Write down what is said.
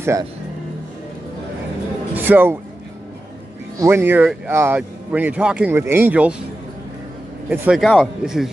So when you're talking with angels, it's like, oh, this is